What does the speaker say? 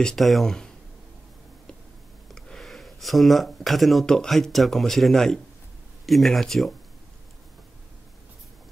したよ。そんな風の音入っちゃうかもしれない夢ラジオ。